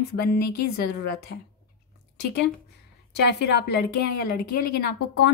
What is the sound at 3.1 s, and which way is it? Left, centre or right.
A woman's voice, left.